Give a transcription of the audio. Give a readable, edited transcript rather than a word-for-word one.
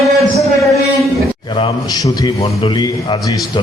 Secretary. কেরাম, সুধী মণ্ডলী, আজিজ।